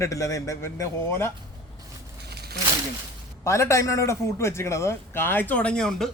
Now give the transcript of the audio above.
കണ്ടിട്ടില്ല. അത് എന്റെ ഓല പല ടൈമിലാണ് ഇവിടെ ഫ്രൂട്ട് വെച്ചിരിക്കണത്. കായ്ച്ച തുടങ്ങിയുണ്ട്.